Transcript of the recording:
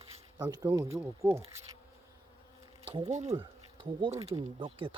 낭주병은 온 적 없고 도고를 좀 몇 개.